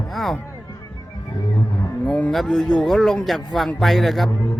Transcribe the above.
อ้าว งงครับอยู่ๆก็ลงจากฝั่งไปเลยครับ